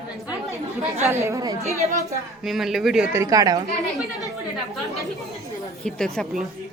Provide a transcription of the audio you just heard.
इथं चाललंय भरायचं. मी म्हणलं व्हिडिओ तरी काढावा. इथंच आपलं.